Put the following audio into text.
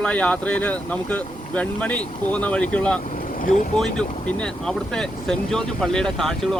യാത്രയിൽ നമുക്ക് വെൺമണി പോകുന്ന വഴിക്കുള്ള വ്യൂ പോയിന്റും പിന്നെ അവിടുത്തെ സെന്റ് ജോർജ് പള്ളിയുടെ കാഴ്ചകളും.